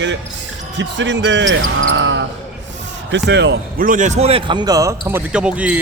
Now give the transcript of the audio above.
딥3인데 글쎄요. 물론 이제 손의 감각 한번 느껴보기.